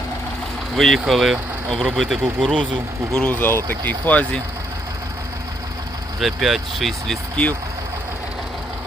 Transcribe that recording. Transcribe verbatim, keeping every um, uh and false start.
Виїхали обробити кукурузу. Кукуруза у такій фазі. Вже п'ять-шість лістків.